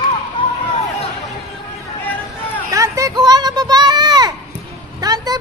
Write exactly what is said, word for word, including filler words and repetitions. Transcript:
Dante, kuha na babae! Dante.